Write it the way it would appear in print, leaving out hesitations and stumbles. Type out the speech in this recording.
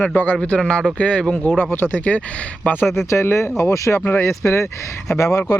ডগার ভিতরে না ঢোকে এবং গোড়া পচা থেকে বাঁচাতে চাইলে অবশ্যই আপনারা স্প্রে ব্যবহার করেন।